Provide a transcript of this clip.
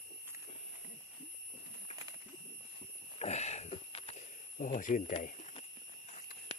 โอ้ชื่นใจ